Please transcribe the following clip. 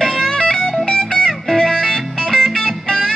(no speech)